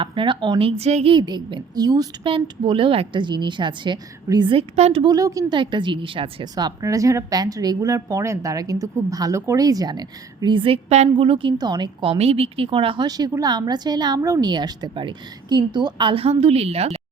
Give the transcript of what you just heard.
আপনারা অনেক জায়গায় দেখবেন ইউজড প্যান্ট বলেও একটা জিনিস আছে, রিজেক্ট প্যান্ট বলেও কিন্তু একটা জিনিস আছে। সো আপনারা যারা প্যান্ট রেগুলার পরেন তারা কিন্তু খুব ভালো করেই জানেন রিজেক্ট প্যান্টগুলো কিন্তু অনেক কমেই বিক্রি করা হয়, সেগুলো আমরা চাইলে আমরাও নিয়ে আসতে পারি। কিন্তু আলহামদুলিল্লাহ।